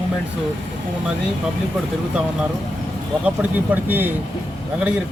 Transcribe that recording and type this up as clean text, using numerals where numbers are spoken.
Moments ఎక్కువ ఉన్నది, public కూడా తిరుగుతూ ఉన్నారు. ఒకప్పటికి ఇప్పటికీ వెంకటగిరి.